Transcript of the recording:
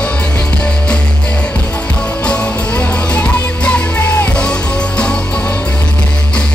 Yeah, you better.